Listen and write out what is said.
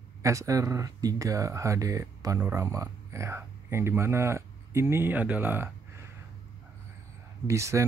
SR3 HD Panorama ya, yang dimana ini adalah desain.